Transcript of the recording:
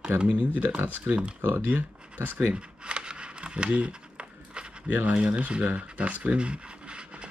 Garmin ini tidak touchscreen, kalau dia touchscreen. Jadi dia layarnya sudah touchscreen.